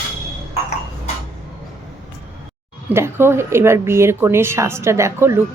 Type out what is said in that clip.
দেখো এবার বিয়ের কনের সাজটা দেখো, লুক।